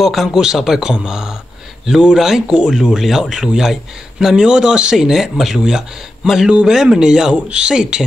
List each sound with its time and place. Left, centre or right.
0.0 s speech: centre
0.3 s speech: centre
2.4 s speech: right
2.7 s speech: centre
4.9 s speech: centre
7.3 s speech: right